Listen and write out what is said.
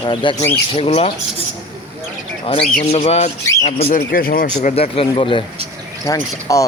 দেখলেন সেগুলো। অনেক ধন্যবাদ আপনাদেরকে সমস্ত দেখলেন বলে। Thanks all.